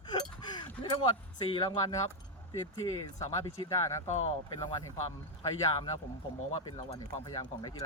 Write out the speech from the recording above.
มีทั้งหมด 4 รางวัลนะครับที่สามารถพิชิตได้นะก็เป็นรางวัลแห่งความพยายามนะผมมองว่าเป็นรางวัลแห่งความพยายามของนักกีฬา